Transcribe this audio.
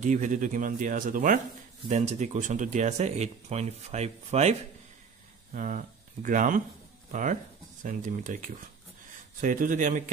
D ভেলুটো কিমান দিয়া আছে তোমাৰ? ডেনচিটি কুৱেশ্যনটো দিয়া আছে 8.55 gram per centimeter cube. So এইটো যদি আমি